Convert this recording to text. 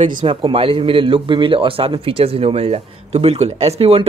जिसमें आपको माइलेज भी मिले, लुक भी मिले और साथ में फीचर्स भी मिल जाए। तो बिल्कुल SP 1।